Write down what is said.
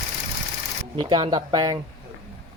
มีการดัดแปลง